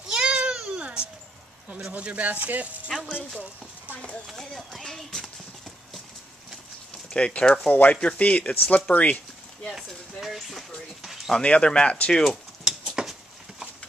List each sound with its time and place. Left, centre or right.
0.1 s a sound: centre
0.7 s baby cry: right
1.9 s speech: right
2.9 s speech: centre
4.4 s speech: centre
7.1 s speech: centre
10.2 s a sound: centre
11.3 s speech: left
12.3 s a sound: centre